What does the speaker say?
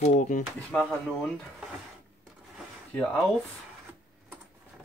Bogen. Ich mache nun hier auf.